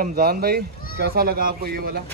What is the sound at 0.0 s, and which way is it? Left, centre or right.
Speech, right.